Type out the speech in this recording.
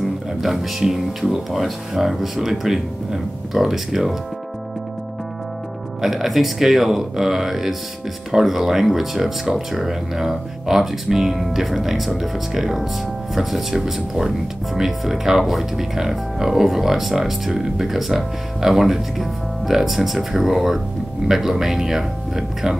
I've done machine tool parts. I was really pretty broadly skilled. I think scale is part of the language of sculpture, and objects mean different things on different scales. For instance, it was important for me for the cowboy to be kind of over life-size too, because I wanted to give that sense of heroic megalomania that comes.